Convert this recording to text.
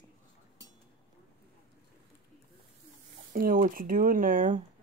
You know what you're doing there?